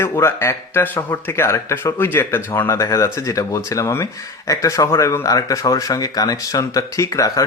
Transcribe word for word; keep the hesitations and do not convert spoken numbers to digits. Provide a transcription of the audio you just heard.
ওরা একটা শহর থেকে আরেকটা শহর, ওই যে একটা ঝর্ণা দেখা যাচ্ছে যেটা বলছিলাম আমি, একটা শহর এবং আরেকটা শহরের সঙ্গে কানেকশনটা ঠিক রাখার।